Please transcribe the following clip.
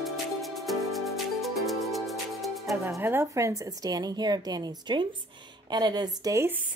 Hello, hello friends, it's Danny here of Danny's Dreams, and it is day